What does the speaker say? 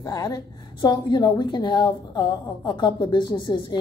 Divided. So, you know, we can have a couple of businesses.